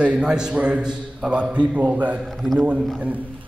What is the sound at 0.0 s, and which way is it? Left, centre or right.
A man's voice, centre.